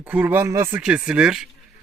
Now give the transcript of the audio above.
Kurban nasıl kesilir?